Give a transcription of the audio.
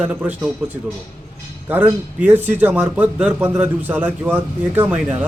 प्रश्न उपस्थित होतो, कारण PHCच्या मार्फत दर 15 दिवसाला किंवा एका महिन्याला.